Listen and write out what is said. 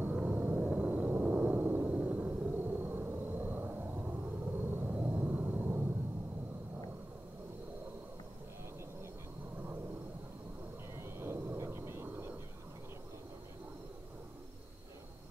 Doesn't look good. You think you may even be able to take the ship alive, okay?